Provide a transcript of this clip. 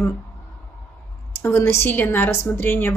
выносили на рассмотрение.